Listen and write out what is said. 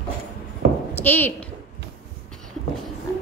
8.